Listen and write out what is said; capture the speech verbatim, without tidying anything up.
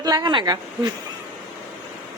लागा ना का?